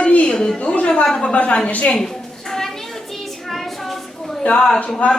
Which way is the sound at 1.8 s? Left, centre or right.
Centre.